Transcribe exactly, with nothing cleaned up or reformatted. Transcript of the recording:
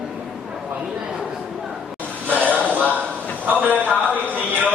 ต้องเดินเท้าอีกสี่กิโล